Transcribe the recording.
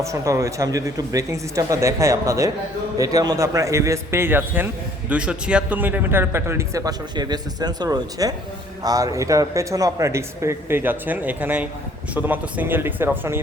অপশনটা রয়েছে। আমি যদি একটু ব্রেকিং সিস্টেমটা দেখাই আপনাদের, এটার মধ্যে আপনারা এবিএস পেয়ে যাচ্ছেন। 276 মিলিমিটার পেটাল ডিস্কের পাশাপাশি এবিএস সেন্সর রয়েছে। আর এটার পেছনেও আপনার ডিস্ক ব্রেক পেয়ে যাচ্ছেন। এখানে শুধুমাত্র সিঙ্গেল ডিস্কের অপশনই।